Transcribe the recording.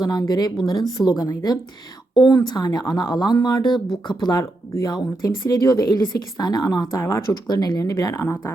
Uzanan görev bunların sloganıydı. 10 tane ana alan vardı. Bu kapılar güya onu temsil ediyor ve 58 tane anahtar var. Çocukların ellerinde birer anahtar.